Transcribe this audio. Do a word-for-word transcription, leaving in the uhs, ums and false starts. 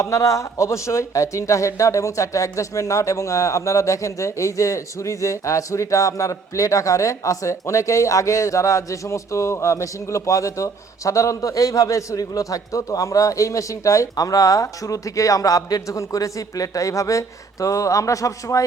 আপনারা অবশ্যই আহ, তিনটা হেড নাট এবং চারটা অ্যাডজাস্টমেন্ট নাট এবং আহ, আপনারা দেখেন যে এই যে ছুরি যে আহ, ছুরিটা আপনার প্লেট আকারে আছে। অনেকেই আগে যারা যে সমস্ত মেশিনগুলো পাওয়া যেত সাধারণত এইভাবে ছুরিগুলো থাকতো। তো আমরা এই মেশিনটাই আমরা শুরু থেকেই আমরা আপডেট যখন করেছি প্লেটটা এইভাবে, তো আমরা সবসময়।